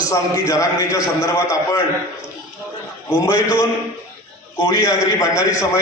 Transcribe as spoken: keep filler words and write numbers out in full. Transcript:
सांग की जरांगेच्या संदर्भात आपण मुंबईतून कोळी, आगरी, भंडारी समाज.